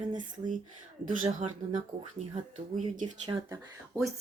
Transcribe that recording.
Принесли. Дуже гарно на кухні готую, дівчата. Ось.